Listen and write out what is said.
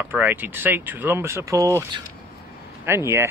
Operated seats with lumbar support, and yes,